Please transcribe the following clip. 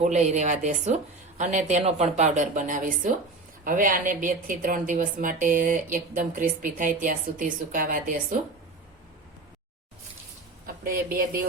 ફૂલાઈ રહેવા દેશું અને તેનો પણ પાવડર બનાવીશું. હવે આને 2થી 3 દિવસ માટે એકદમ ક્રિસ્પી થાય ત્યાં સુધી સુકાવા દેશું. આપણે 2 દિવસ.